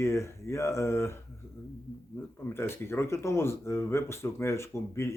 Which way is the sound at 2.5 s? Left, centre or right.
Left.